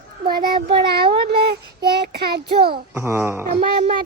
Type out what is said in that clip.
બરાબર આવો ને એ ખાજો. હા. અમારા.